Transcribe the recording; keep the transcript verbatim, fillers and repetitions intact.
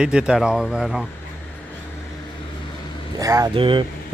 They did that all of that, huh? Yeah, dude.